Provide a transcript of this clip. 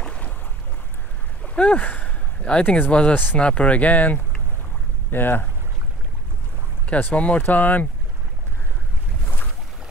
I think it was a snapper again. Yeah. Cast one more time.